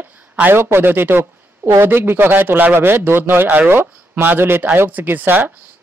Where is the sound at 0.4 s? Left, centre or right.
Right.